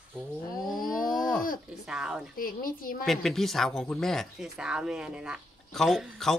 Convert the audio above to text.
โอ้ พี่สาวน่ะ เลขมีที่มา เป็นพี่สาวของคุณแม่ พี่สาวแม่นี่ล่ะ เขา